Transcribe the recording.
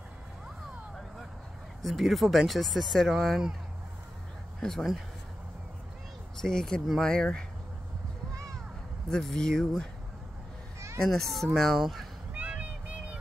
There's beautiful benches to sit on. There's one. So you can admire the view and the smell.